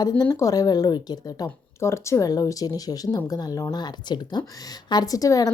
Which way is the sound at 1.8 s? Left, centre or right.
Left.